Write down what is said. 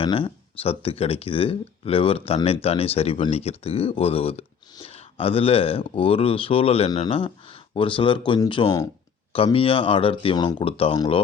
சத்து கிடைக்கிது. லிவர் தன்னைத்தானே சரி பண்ணிக்கிறதுக்கு உதவுது. அதில் ஒரு சூழல் என்னென்னா, ஒரு சிலர் கொஞ்சம் கம்மியாக அடர் தீவனம் கொடுத்தாங்களோ.